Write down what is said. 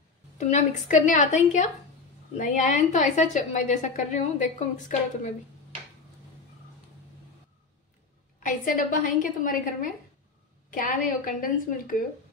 तुमने मिक्स करने आता है क्या? नहीं आया है तो ऐसा मैं जैसा कर रही हूँ देखो, मिक्स करो तुम्हें भी। ऐसा डब्बा है क्या तुम्हारे घर में? क्या नहीं हो कंडेंस मिल्क।